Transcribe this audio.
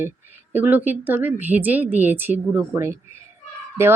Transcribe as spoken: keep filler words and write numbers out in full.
এগুলো কিন্তু আমি ভেজেই দিয়েছি গুঁড়ো করে। দেওয়া।